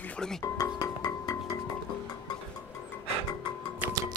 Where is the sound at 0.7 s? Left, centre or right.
Left.